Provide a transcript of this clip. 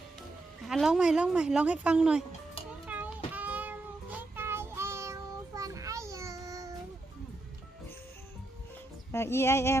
อ่ะร้องใหม่ร้องใหม่ร้องให้ฟังหน่อย E I L.